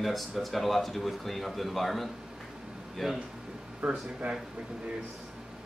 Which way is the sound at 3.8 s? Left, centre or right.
Right.